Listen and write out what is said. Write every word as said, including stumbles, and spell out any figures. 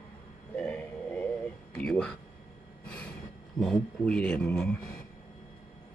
誒表啊，哇，好攰咧咁。